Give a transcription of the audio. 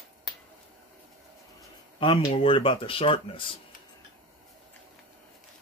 I'm more worried about the sharpness.